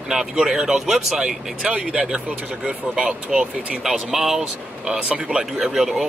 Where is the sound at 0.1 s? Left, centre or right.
Centre.